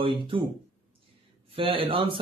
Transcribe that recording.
2. فال answer.